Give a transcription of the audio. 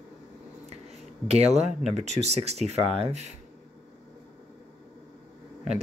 Gala, number 265. And